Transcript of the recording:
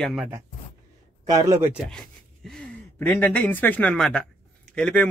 అనమాట. కారులోకి వచ్చా. ఇప్పుడు ఏంటంటే ఇన్స్పెక్షన్ అనమాట. వెళ్ళిపోయే.